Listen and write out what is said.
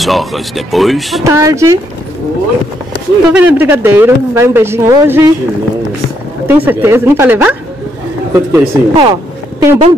Horas depois. Boa tarde. Tô vendendo brigadeiro. Vai um beijinho hoje? Não. Tem certeza? Nem pra levar? Quanto que é isso aí? Ó, tem o bombom.